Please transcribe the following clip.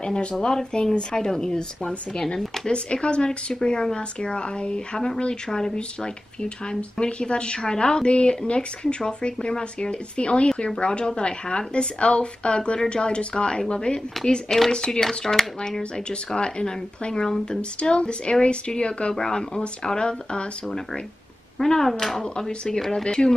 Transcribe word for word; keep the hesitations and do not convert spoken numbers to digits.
And there's a lot of things I don't use once again. And this It Cosmetics Superhero Mascara, I haven't really tried. I've used it like a few times. I'm gonna keep that to try it out. The N Y X Control Freak Clear Mascara. It's the only clear brow gel that I have. This e l f uh, glitter gel I just got. I love it. These A O A Studio Starlit liners I just got, and I'm playing around with them still. This A O A Studio Go Brow I'm almost out of, uh, so whenever I run out of it, I'll obviously get rid of it. Two